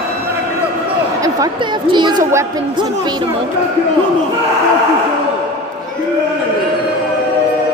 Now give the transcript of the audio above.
In fact, they have to use a weapon to beat them up.